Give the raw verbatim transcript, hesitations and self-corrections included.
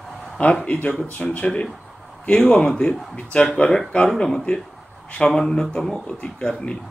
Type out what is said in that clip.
আর এই জগৎ সংসারে কেউ আমাদের বিচার করার কারুর আমাদের সামান্যতম অধিকার নেই।